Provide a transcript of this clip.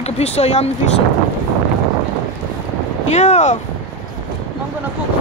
Pizza, yummy pizza. Yeah. I'm gonna cook.